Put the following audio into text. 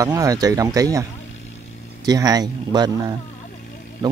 Tấn trừ 5 kg nha. Chia hai bên.